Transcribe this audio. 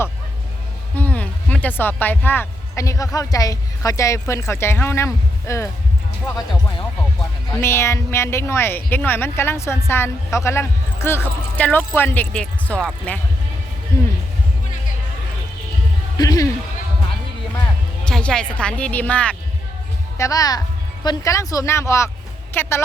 มันจะสอบปลายภาค อันนี้ก็เข้าใจ เข้าใจเพิ่นเข้าใจเฮานำเออ พ่อเขาเจ้าบ่ให้เฮาเข้าก่อนนั่น แมนแมนเด็กหน่อย เด็กหน่อยมันกำลังส่วนซานเขากำลังคือจะรบกวนเด็กๆสอบไหม สถานที่ดีมาก ใช่ใช่สถานที่ดีมาก แต่ว่าเพิ่นกำลังสูบน้ำออกแค่ตะ